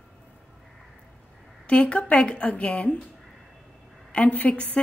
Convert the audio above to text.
Take a peg again and fix